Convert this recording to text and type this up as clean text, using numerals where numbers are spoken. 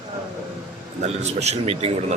നല്ലൊരു special meeting ഇവിടെ.